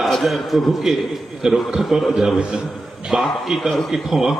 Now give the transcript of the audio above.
আজ আর প্রভুকে রক্ষা করা যাবে না। বাঘ কি কাউকে ক্ষমা